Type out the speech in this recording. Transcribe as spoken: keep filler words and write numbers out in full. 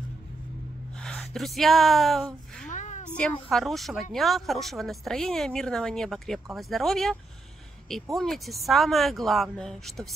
Друзья, всем хорошего дня, хорошего настроения, мирного неба, крепкого здоровья. И помните самое главное, что